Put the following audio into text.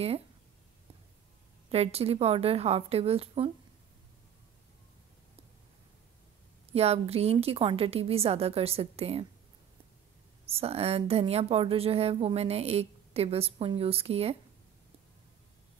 है। Red chilli powder half tablespoon, या आप ग्रीन की क्वांटिटी भी ज़्यादा कर सकते हैं। धनिया पाउडर जो है वो मैंने 1 टेबलस्पून यूज़ की है।